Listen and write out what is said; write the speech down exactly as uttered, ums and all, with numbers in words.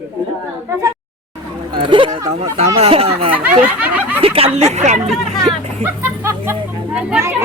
अरे थांबा थांबा थांबा थांबा. काढली काढली.